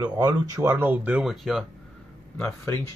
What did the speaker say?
Olha o tio Arnoldão aqui, ó. Na frente.